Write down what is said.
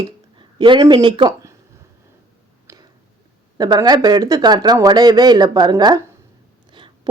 எழும்பி நிற்கும். இதை பாருங்கள், இப்போ எடுத்து காட்டுறேன், உடையவே இல்லை பாருங்கள்.